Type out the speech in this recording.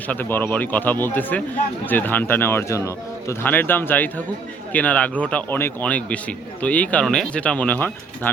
সাথে বরাবরই কথা বলতেছে যে ধানটা নেওয়ার জন্য। তো ধানের দাম যাই থাকুক, কেনার আগ্রহটা অনেক অনেক বেশি। তো এই কারণে যেটা মনে হয় ধান।